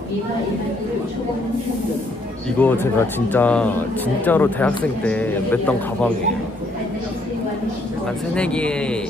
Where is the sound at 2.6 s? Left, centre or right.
Centre.